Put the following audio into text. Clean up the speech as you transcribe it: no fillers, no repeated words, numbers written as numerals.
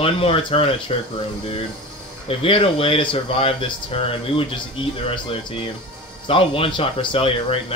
One more turn of Trick Room, dude. If we had a way to survive this turn, we would just eat the rest of their team. So I'll one-shot Cresselia right now.